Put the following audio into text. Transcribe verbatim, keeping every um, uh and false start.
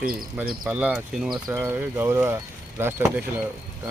మరి పల్లా శ్రీనివాసరావు, గౌరవ రాష్ట్ర అధ్యక్షులు.